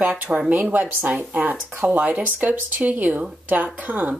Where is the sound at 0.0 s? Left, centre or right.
Right.